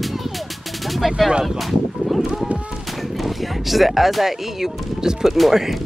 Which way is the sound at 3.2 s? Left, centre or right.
Centre.